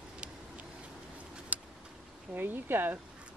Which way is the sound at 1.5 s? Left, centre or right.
Right.